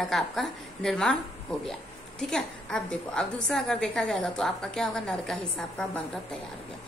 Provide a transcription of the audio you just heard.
का आपका निर्माण हो गया। ठीक है, अब देखो, अब दूसरा अगर देखा जाएगा तो आपका क्या होगा, नर का हिस्सा आपका बनकर तैयार हो गया।